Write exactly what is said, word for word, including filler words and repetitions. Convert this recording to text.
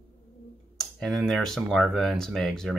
And then there's some larvae and some eggs they're